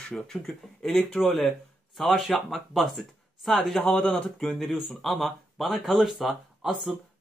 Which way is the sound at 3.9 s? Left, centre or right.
Left.